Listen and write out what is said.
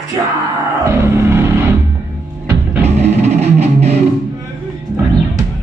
Go!